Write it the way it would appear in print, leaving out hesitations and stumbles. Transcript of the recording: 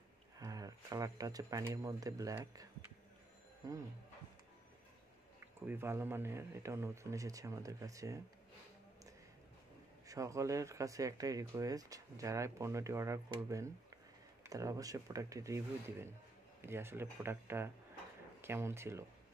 আর কালারটা হচ্ছে পানির মধ্যে ব্ল্যাক। খুবই ভালো মানের, এটাও নতুন এসেছে আমাদের কাছে। সকলের কাছে একটাই রিকোয়েস্ট, যারা পণ্যটি অর্ডার করবেন তারা অবশ্যই প্রোডাক্টটির রিভিউ দিবেন যে আসলে প্রোডাক্টটা কেমন ছিল।